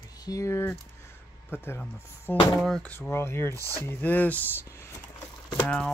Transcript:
Here, put that on the floor because we're all here to see this. Now.